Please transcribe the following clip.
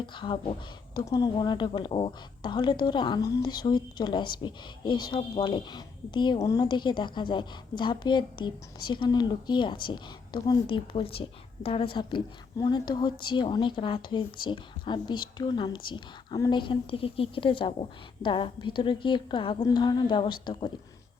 খাওয়াবো। তখন গোনাটা বলে, ও তাহলে তো ওরা আনন্দের সহিত চলে আসবে, এসব বলে। দিয়ে অন্যদিকে দেখা যায় ঝাঁপি আর দ্বীপ সেখানে লুকিয়ে আছে। তখন দ্বীপ বলছে, দাঁড়া ঝাঁপি, মনে তো হচ্ছে অনেক রাত হয়েছে আর বৃষ্টিও নামছে, আমরা এখান থেকে কী করে যাব? দাঁড়া, ভিতরে গিয়ে একটু আগুন ধরানোর ব্যবস্থা করি।